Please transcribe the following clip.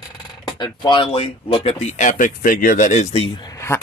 And finally, look at the epic figure that is the